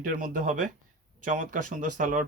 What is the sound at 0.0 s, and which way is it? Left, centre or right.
Speech, right.